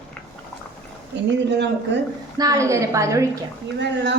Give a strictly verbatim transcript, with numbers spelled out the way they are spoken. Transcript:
ഇനി ഇതിൽ നമുക്ക് നാളികേരപ്പാൽ ഒഴിക്കാം. ഈ വെള്ളം.